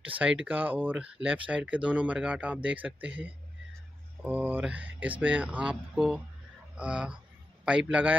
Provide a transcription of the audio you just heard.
Side का और left side के दोनों मरघाट आप देख सकते हैं। और इसमें आपको पाइप लगाया।